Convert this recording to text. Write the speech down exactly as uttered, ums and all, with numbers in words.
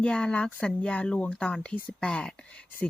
ญาลักษณ์สัญญาลวงตอนที่สิบแปด